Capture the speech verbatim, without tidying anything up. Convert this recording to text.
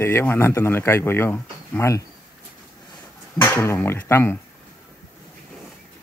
Viejo Anante no le caigo yo mal. Muchos lo molestamos.